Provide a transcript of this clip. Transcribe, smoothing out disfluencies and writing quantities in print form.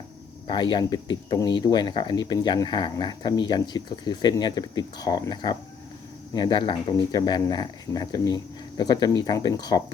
ปลายยันไปติดตรงนี้ด้วยนะครับ อันนี้เป็นยันห่างนะ ถ้ามียันชิดก็คือเส้นนี้จะไปติดขอบนะครับ เนี่ยด้านหลังตรงนี้จะแบนนะเห็นไหมจะมีแล้วก็จะมีทั้งเป็นขอบ